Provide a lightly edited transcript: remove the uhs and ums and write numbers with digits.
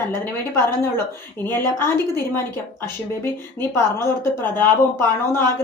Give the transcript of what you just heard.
നല്ലതിന് വേണ്ടി പറഞ്ഞേ ഉള്ളൂ. ഇനിയെല്ലാം ആന്റിക്ക് തീരുമാനിക്കാം. അശ്വിൻ ബേബി, നീ പറഞ്ഞതോർത്ത് പ്രതാപവും പണവും.